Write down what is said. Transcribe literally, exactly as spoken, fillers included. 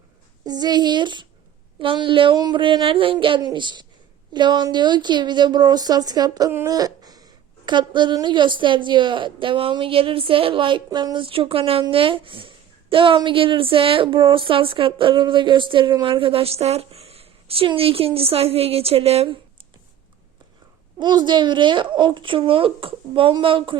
Zehir. Lan Leon buraya nereden gelmiş? Leon diyor ki bir de Brawl Stars kartlarını kartlarını göster diyor. Devamı gelirse like'larınız çok önemli. Devamı gelirse Brawl Stars kartlarımı da gösteririm arkadaşlar. Şimdi ikinci sayfaya geçelim. Buz devri, okçuluk, bomba.